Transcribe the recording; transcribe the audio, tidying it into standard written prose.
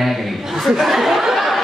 Agony.